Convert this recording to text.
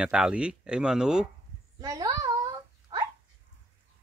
Tá ali. Ei, Manu. Manu! Oi!